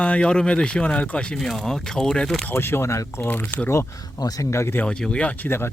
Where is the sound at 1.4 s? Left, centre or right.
Centre.